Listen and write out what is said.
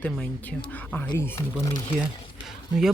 Асортименті. А, різні вони є. Ну, я